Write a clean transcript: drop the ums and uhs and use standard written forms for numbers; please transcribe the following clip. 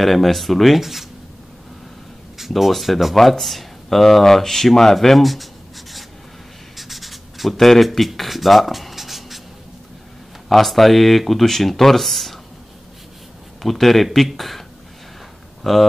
RMS-ului, 200 de W, și mai avem putere peak, da? Asta e cu dus și întors, putere peak.